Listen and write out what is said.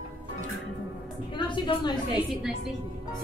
Can I sit down nicely? Okay, sit nicely.